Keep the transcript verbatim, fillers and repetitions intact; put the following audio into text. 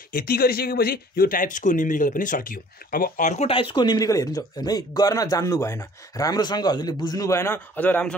यति गरिसकेपछि यो टाइप्सको न्युमेरिकल पनि सकियो। अब अर्को टाइप्सको न्युमेरिकल हेर्नु है, गर्न जान्नु भएन, राम्रोसँग हजुरले बुझ्नु भएन अथवा राम्रोसँग।